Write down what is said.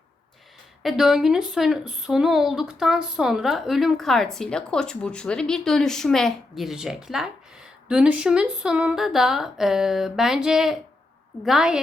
Ve döngünün sonu olduktan sonra ölüm kartıyla Koç burçları bir dönüşüme girecekler. Dönüşümün sonunda da bence gayet